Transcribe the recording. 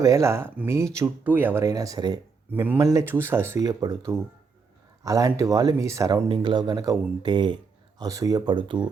ఒకవేళ మీ చుట్టూ ఎవరైనా సరే మిమ్మల్ని చూసి అసూయపడుతూ, అలాంటి వాళ్ళు మీ సరౌండింగ్లో కనుక ఉంటే అసూయపడుతూ.